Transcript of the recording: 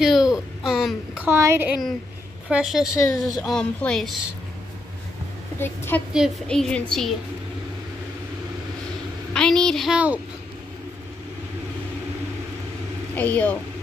To Clyde and Precious's place. The detective agency. I need help. Hey yo.